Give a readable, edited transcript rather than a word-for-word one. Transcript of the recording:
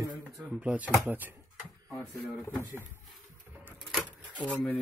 Îmi place, îmi place. Hai să le arătăm și oamenii.